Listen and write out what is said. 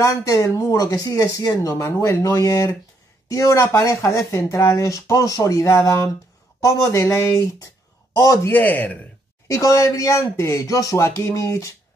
Delante del muro, que sigue siendo Manuel Neuer, tiene una pareja de centrales consolidada como De Ligt o Dier. Y con el brillante Joshua Kimmich.